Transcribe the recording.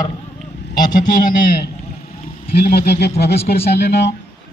ଅତିଥିମାନେ ଫିଲ୍ଡ ମଧ୍ୟକେ ପ୍ରବେଶ କରି ସାରିଲେନ।